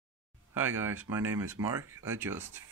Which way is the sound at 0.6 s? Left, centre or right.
Centre.